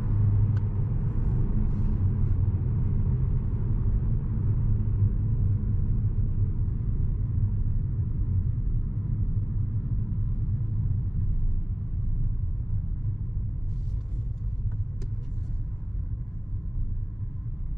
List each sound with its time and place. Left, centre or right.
0.0 s vehicle: centre